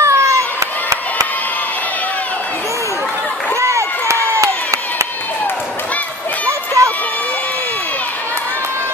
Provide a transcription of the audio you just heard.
Z. Good, Kate. Let's go, Katie.